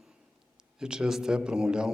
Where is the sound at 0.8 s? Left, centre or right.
Centre.